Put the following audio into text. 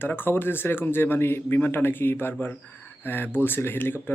তারা খবর দিতেছে এরকম যে মানে বিমানটা নাকি বারবার বলছিল হেলিকপ্টার।